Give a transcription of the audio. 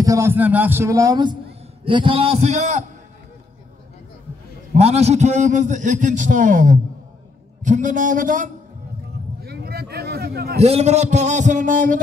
Ikkalasini ham yaxshi bilamiz. Ikkalasiga mana shu to'yimizda ikkinchi tovog'im. Kimning nomidan? Elmurod tog'asining nomidan.